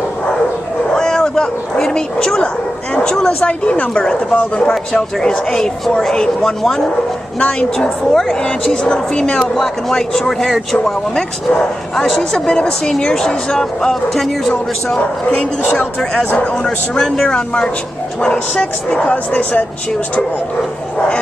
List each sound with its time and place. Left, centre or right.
0.9 s speech: centre
3.4 s speech: left; by 6.5 s centre
7.5 s speech: centre
16.5 s speech: centre
18.2 s speech: left
19.0 s speech: left